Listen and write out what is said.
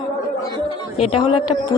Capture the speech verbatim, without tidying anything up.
এটা হলো একটা।